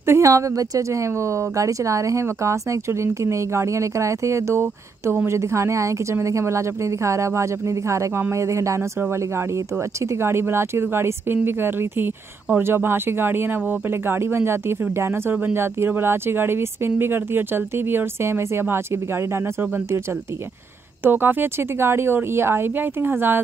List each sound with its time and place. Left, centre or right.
0.0 s speech: right
10.0 s speech: right
21.0 s speech: right